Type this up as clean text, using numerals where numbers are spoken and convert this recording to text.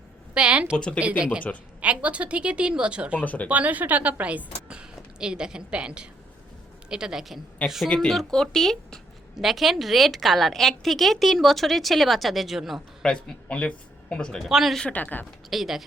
Pant বছর থেকে 3 বছর। 1 বছর থেকে 3 বছর। 1500 টাকা। 1500 টাকা প্রাইস। এই দেখেন প্যান্ট, এটা দেখেন। 1 থেকে 3। সুন্দর কোটি দেখেন, রেড কালার, 1 থেকে 3 বছরের ছেলে বাচ্চাদের জন্য। প্রাইস অনলি 1500 টাকা। 1500 টাকা। এই দেখেন।